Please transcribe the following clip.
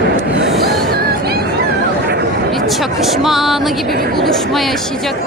Bir çakışma anı gibi bir buluşma yaşayacaklar.